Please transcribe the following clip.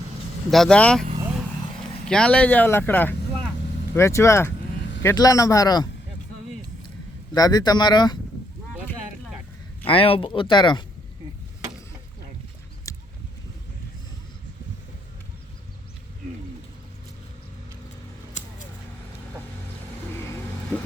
દાદા, ક્યાં લઈ જાઓ લાકડા વેચવા? કેટલાનો ભારો? દાદી, તમારો અહીંયા ઉતારો.